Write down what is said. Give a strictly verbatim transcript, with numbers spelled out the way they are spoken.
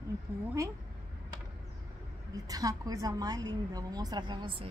Empurrem. E tá a coisa mais linda, eu vou mostrar pra vocês.